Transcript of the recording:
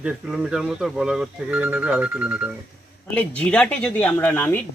1.5 kilometre মতো, বলাগড় থেকে নেবে 2.5 কিলোমিটার মতো। তাহলে জিরাটে যদি আমরা নামি,